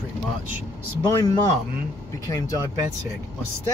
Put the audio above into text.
Pretty much. So my mum became diabetic. My